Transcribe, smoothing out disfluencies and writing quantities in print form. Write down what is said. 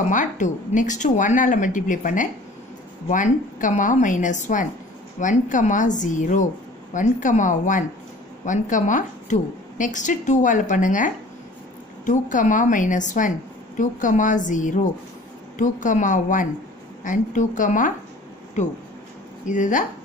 2. Next 1ஆல் multiply பண்ண 1 comma -1, 1 comma 0, 1 comma 1, 1 comma 2. Next 2வால் பண்ணுங்க. 2 comma -1, 2 comma 0, 2 comma 1 and 2 comma 2. இதுதான்.